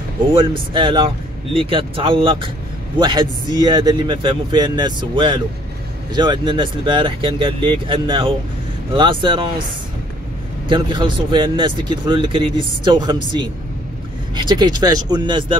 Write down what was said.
هو المسألة اللي كتعلق بواحد الزيادة اللي ما فهموا فيها الناس والو. جاو عندنا الناس البارح كان قال لك انه l'assurance كانوا كيخلصوا فيها الناس اللي كيدخلوا للكريدي 56، حتى كيتفاجئوا الناس دابا.